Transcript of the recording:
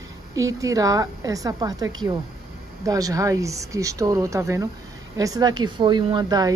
E tirar essa parte aqui, ó, das raízes que estourou, tá vendo? Essa daqui foi uma das.